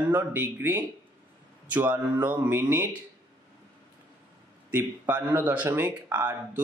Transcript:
Degree 54 minute 53.82।